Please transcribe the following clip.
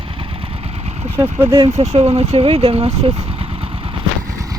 Зараз подивимося, що воно чи вийде. У нас щось.